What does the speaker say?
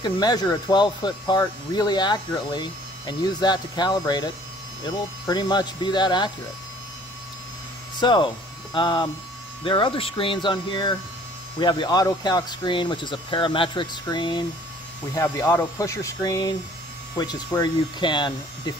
Can measure a 12-foot part really accurately and use that to calibrate it, it'll pretty much be that accurate. So there are other screens on here. We have the AutoCalc screen, which is a parametric screen. We have the auto pusher screen, which is where you can